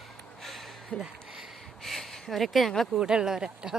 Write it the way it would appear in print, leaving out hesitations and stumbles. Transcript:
ഇതാ അവരൊക്കെ ഞങ്ങളെ കൂടെ ഉള്ളവരാട്ടോ.